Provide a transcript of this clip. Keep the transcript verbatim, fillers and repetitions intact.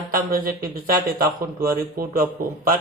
Hantam rezeki besar di tahun dua ribu dua puluh empat.